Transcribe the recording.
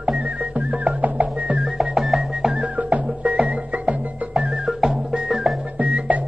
(no speech)